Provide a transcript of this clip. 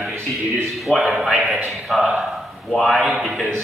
You can see it is quite an eye-catching car. Why? Because